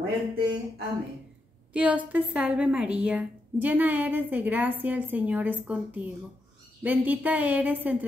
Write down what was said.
Muerte. Amén. Dios te salve María, llena eres de gracia, el Señor es contigo. Bendita eres entre